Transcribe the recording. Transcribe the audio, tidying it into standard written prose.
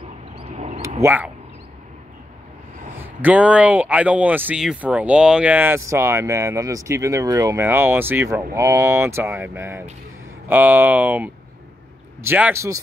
Wow. Goro, I don't want to see you for a long ass time, man. I'm just keeping it real, man. I don't want to see you for a long time, man. Jax was